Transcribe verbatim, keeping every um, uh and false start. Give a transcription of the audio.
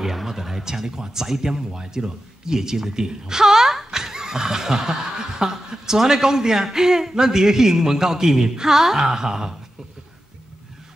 我就来请你看十一点外这个夜间的电影。好啊。就按呢讲定，咱伫咧戏院门口见面。好。啊，好好。